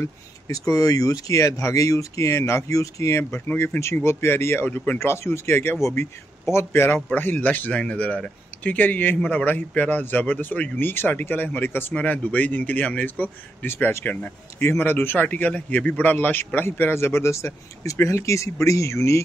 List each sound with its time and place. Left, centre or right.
0.5 s speech: left
7.2 s a man's voice: left
18.0 s speech: left